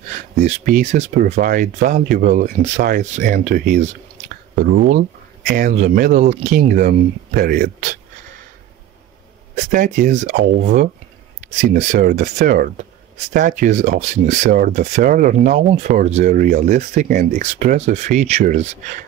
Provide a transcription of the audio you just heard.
These pieces provide valuable insights into his rule and the Middle Kingdom period. Statues of Senusert III. Statues of Senusert III are known for their realistic and expressive features.